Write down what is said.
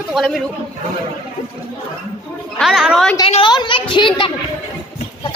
ตัวอะไรไม่รู้ เอาล่ะเราใจร้อนแมชชีนกัน